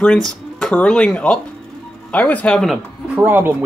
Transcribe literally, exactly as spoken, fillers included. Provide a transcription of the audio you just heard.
Prints curling up. I was having a problem with.